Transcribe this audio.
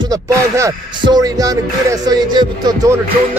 존나 뻔한 소리. 나는 그래서 이제부터 돈을 존나.